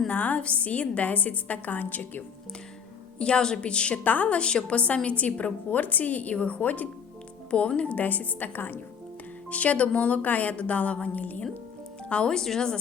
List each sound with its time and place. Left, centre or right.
0.1 s a woman's voice: left
3.2 s a woman's voice: centre; by 8.8 s left
9.5 s a woman's voice: left
12.0 s speech: left